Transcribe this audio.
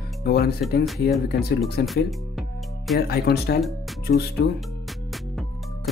Now in settings, here we can see looks and feel. Here icon style, choose to.